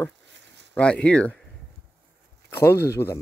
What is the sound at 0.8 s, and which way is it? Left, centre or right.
Speech, centre.